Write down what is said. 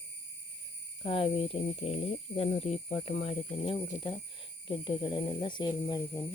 ಕಾವೇರಿ ಅಂತೇಳಿ ಇದನ್ನು ರೀಪಾಟ್ ಮಾಡಿದ್ದೇನೆ. ಉಳಿದ ಗೆಡ್ಡೆಗಳನ್ನೆಲ್ಲ ಸೇಲ್ ಮಾಡಿದ್ದೇನೆ.